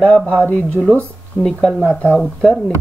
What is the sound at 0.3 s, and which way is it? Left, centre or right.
Speech, left.